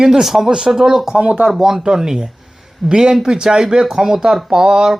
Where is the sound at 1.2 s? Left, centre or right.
Right.